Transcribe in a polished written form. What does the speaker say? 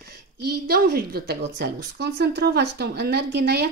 I dążyć do tego celu, skoncentrować tą energię na jak